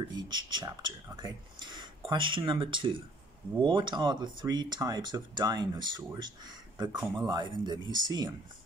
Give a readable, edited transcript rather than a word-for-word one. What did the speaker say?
Each chapter, okay? Question number 2. What are the three types of dinosaurs that come alive in the museum?